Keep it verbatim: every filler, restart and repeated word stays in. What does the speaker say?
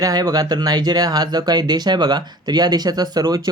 आहे बघा, तर नायजेरिया हा जो काही देश आहे बघा, तर या देशाचा सर्वोच्च.